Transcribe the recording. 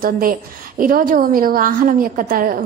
ఈరోజు మీరు వాహనం యొక్క